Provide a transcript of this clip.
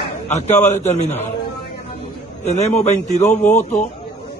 Acaba de terminar. Tenemos 22 votos.